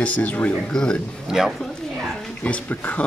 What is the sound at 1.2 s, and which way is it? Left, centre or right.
Speech, centre.